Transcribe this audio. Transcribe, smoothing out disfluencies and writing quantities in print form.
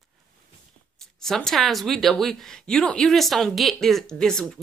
Sometimes you just don't get this.